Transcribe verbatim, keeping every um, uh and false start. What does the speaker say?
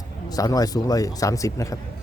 สาวน้อยสูงร้อยสามสิบนะครับ